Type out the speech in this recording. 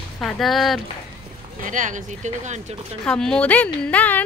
Father ഹമ്മൂദ് എന്താണ്?